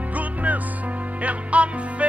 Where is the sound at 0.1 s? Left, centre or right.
Right.